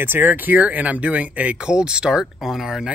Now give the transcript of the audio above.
It's Eric here, and I'm doing a cold start on our